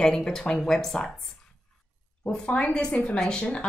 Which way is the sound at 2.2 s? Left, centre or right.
Left.